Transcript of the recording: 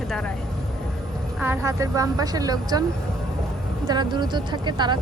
দাঁড়ায়। আর হাতের বাম পাশের লোকজন যারা দ্রুত থাকে তারা।